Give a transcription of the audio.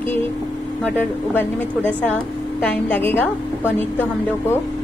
कि मटर उबलने में थोड़ा सा टाइम लगेगा, पनीर तो हम लोग को।